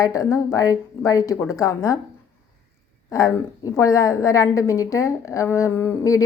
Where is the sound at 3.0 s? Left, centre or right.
Left.